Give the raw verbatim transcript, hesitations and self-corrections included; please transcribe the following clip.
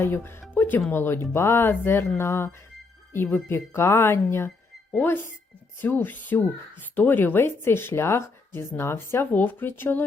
Потім молотьба зерна і випікання. Ось цю всю історію, весь цей шлях дізнався вовк від чоловіка.